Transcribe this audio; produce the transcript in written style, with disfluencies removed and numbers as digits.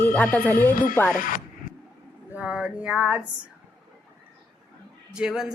आता झाली आहे दुपार. आणि आज जेवण.